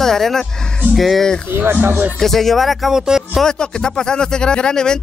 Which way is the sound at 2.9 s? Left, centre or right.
Centre.